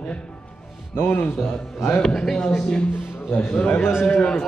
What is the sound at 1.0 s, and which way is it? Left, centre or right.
Speech, left.